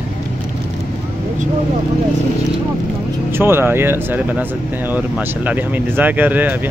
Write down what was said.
छोड़ा ये सारे बना सकते हैं। और माशाल्लाह अभी हम इंतज़ार कर रहे हैं, अभी।